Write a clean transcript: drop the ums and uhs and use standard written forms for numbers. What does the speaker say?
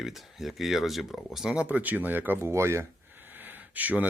Який я розібрав. Основна причина, яка буває, що не